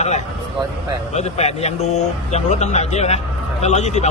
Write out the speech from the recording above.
เท่าไหร่ 118 118นี่ยังดูยังลดน้ำหนักเยอะนะแล้ว120